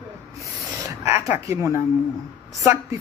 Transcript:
Atake mon amour. Sa k pi.